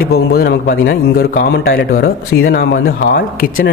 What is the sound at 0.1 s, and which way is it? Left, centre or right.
A man's voice, left.